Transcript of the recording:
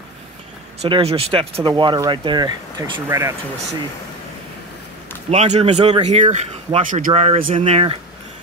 So there's your steps to the water right there. Takes you right out to the sea. Laundry room is over here. Washer dryer is in there.